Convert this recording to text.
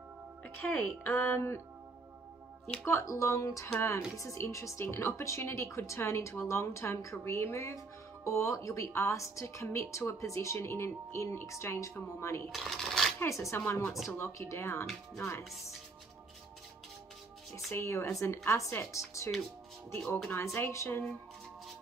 Okay, you've got long-term. This is interesting. An opportunity could turn into a long-term career move, or you'll be asked to commit to a position in exchange for more money. Okay, so someone wants to lock you down. Nice. They see you as an asset to the organization.